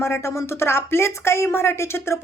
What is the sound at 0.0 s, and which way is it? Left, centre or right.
Speech, left.